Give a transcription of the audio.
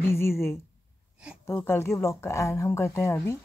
Busy थे। तो कल के व्लॉग का एंड हम करते हैं अभी।